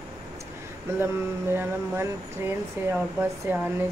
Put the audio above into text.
मतलब मेरा ना मन ट्रेन से और बस से आने।